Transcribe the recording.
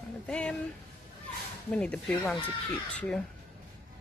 One of them. Winnie the Pooh ones are cute too.